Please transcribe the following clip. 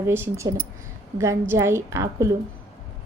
ప్రవేశించెను. గంజాయి ఆకులు.